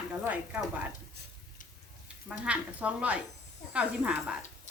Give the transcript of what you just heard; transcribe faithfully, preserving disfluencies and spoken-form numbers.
ก็ร้อยเก้าบาท บางห้านก็สองร้อยเก้าสิบห้าบาท